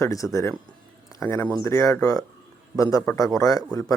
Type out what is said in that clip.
അടിച്ച് തരും. അങ്ങനെ മുന്തിരിയായിട്ട് ബന്ധപ്പെട്ട കുറേ ഉൽപ്പന്നങ്ങൾ.